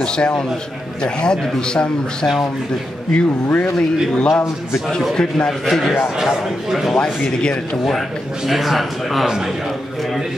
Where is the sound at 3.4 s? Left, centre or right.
Left.